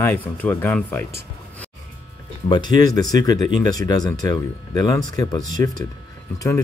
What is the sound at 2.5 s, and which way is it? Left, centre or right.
Speech, centre.